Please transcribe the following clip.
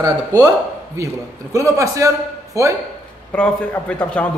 Por vírgula. Tranquilo, meu parceiro? Foi? Prof, aproveitar para tirar uma.